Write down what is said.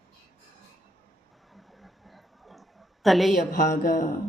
ತಲೆಯ ಭಾಗ.